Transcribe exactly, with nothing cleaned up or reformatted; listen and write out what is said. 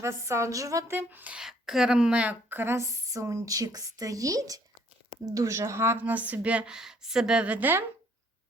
Розсаджувати. Кермек красунчик стоїть, дуже гарно собі себе веде.